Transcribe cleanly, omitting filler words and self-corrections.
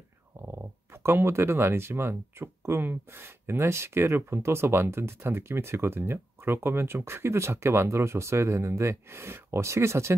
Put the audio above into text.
복각 모델은 아니지만 조금 옛날 시계를 본떠서 만든 듯한 느낌이 들거든요. 그럴 거면 좀 크기도 작게 만들어 줬어야 되는데 시계 자체는